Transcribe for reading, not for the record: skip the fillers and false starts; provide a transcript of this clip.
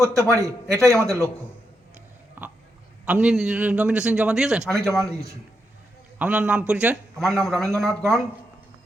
করতে পারি, এটাই আমাদের লক্ষ্য। আপনি নমিনেশন জমা দিয়েছেন? আমি জমা দিয়েছি। আপনার নাম পরিচয়? আমার নাম রমেন্দ্রনাথ গণ।